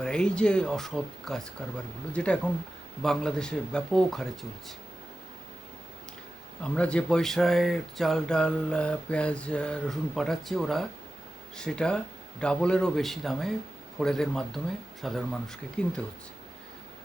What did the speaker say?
এই যে অসৎ কাজ কারবারগুলো, যেটা এখন বাংলাদেশে ব্যাপক হারে চলছে, আমরা যে পয়সায় চাল, ডাল, পেঁয়াজ, রসুন পাঠাচ্ছি, ওরা সেটা ডাবলেরও বেশি দামে ফোড়েদের মাধ্যমে সাধারণ মানুষকে কিনতে হচ্ছে।